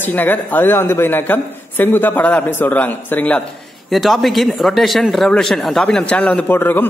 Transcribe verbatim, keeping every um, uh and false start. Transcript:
ஸ்ரீநகர், அதுதான் வந்து பார்த்தீங்கன்னாக்கா செங்குத்தா படாது அப்படின்னு சொல்றாங்க. சரிங்களா? இந்த topic rotation revolution அந்த டாபிக் நம்ம சேனல்ல வந்து போட்டிருக்கோம்.